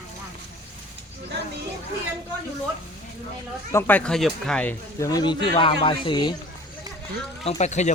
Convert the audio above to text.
ด้านนี้เทียนก็อยู่รถ ต้องไปขยับไข่ เดี๋ยวไม่มีที่วางบายศรี ต้องไปขยับ